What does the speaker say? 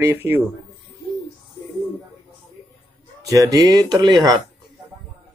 Review. Jadi terlihat.